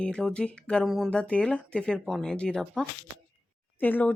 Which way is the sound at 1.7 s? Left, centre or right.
Centre.